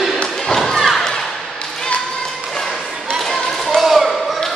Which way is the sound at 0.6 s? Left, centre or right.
Centre.